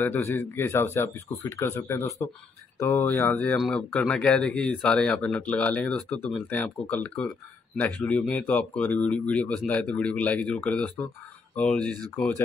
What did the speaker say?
तो उसी के हिसाब से आप इसको फिट कर सकते हैं दोस्तों। तो यहाँ से हम अब करना क्या है, देखिए सारे यहाँ पे नट लगा लेंगे दोस्तों। तो मिलते हैं आपको कल को नेक्स्ट वीडियो में। तो आपको अगर वीडियो पसंद आए तो वीडियो को लाइक जरूर करें दोस्तों, और जिसको।